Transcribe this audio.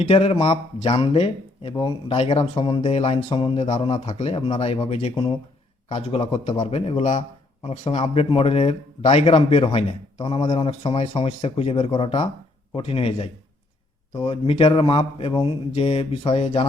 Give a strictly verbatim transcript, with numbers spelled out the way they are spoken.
মিটারের মাপ জানলে এবং ডায়াগ্রাম সম্বন্ধে, লাইন সম্বন্ধে ধারণা থাকলে আপনারা এভাবে যে কোনো কাজগুলো করতে পারবেন। এগুলা অনেক সময় আপডেট মডেলের ডায়াগ্রাম বের হয় না, তখন আমাদের অনেক সময় সমস্যা খুঁজে বের করাটা কঠিন হয়ে যায়। তো মিটারের মাপ এবং যে বিষয়ে জানা।